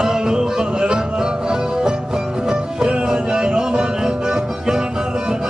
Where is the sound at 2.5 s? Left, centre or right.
Centre.